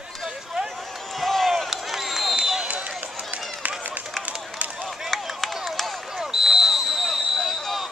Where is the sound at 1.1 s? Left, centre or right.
Centre.